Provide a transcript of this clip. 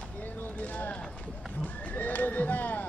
Quiero virar. Quiero virar.